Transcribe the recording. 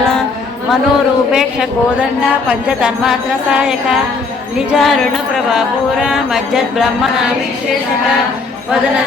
మనోరూపేక్ష కోదండ పంచతన్మాత్ర సాయక నిజారుణ ప్రభాపూర మజ్జద్ బ్రహ్మ విశేషక వదన.